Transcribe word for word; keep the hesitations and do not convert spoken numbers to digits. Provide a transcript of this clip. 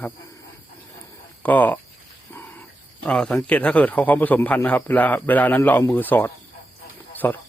ครับ ก็ เอ่อสังเกตถ้าเกิดเขาเขาผสมพันธุ์นะครับ เวลาเวลานั้นเราเอามือสอด สอด